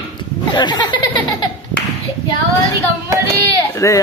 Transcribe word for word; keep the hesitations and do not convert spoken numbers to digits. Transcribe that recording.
ಯಾವರಿ ಗಮ್ಮಡಿ.